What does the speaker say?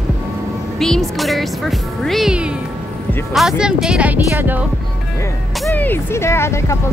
Beam scooters for free. Is it for Awesome date idea though. Yeah. Hey, see, there are other couples.